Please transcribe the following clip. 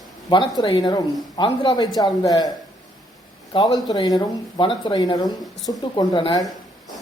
வனத்துறையினரும் ஆந்திராவை சார்ந்த காவல்துறையினரும் வனத்துறையினரும் சுட்டுக் கொன்றனர்.